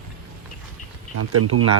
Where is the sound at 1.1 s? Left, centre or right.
Right.